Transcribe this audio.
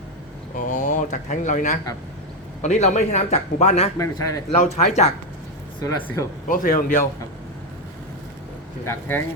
อ๋อ จากแท้งเรานี่นะ ครับ ตอนนี้เราไม่ใช้น้ำจากหมู่บ้านนะ ไม่ใช่เลย เราใช้จาก โซลาร์เซลล์ โซลาร์เซลล์อย่างเดียว ครับ จากแท้ง